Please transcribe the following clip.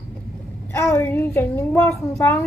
Oh, you can walk.